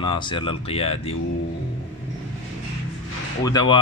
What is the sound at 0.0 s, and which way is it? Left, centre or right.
Speech, centre.